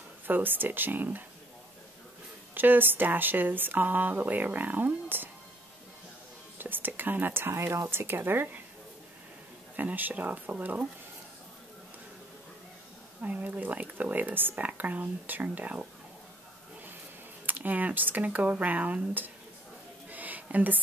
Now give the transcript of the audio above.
Faux stitching. Just dashes all the way around, just to kind of tie it all together. Finish it off a little. I really like the way this background turned out. And I'm just going to go around, and this